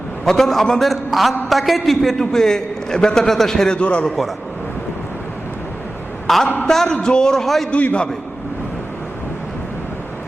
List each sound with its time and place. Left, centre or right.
0.3 s a man's voice: centre
3.8 s a man's voice: left
6.2 s a man's voice: centre
7.7 s a man's voice: left